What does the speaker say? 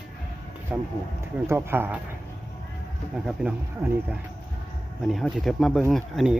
ทำหูกเครื่องทอผ้า นะครับพี่น้องอันนี้ก็ อันนี้เฮาสิเถิบมาเบิ่งอันนี้